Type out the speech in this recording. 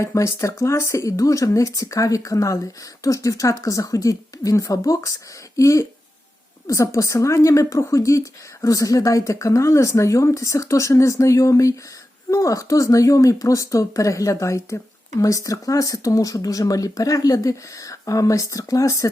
Майстер-класи і дуже в них цікаві канали. Тож, дівчатка, заходіть в інфобокс і за посиланнями проходіть, розглядайте канали, знайомтеся, хто ще не знайомий. Ну, а хто знайомий, просто переглядайте майстер-класи, тому що дуже малі перегляди, а майстер-класи.